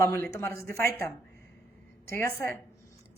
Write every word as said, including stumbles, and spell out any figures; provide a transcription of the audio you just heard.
তোমার যদি পাইতাম, ঠিক আছে।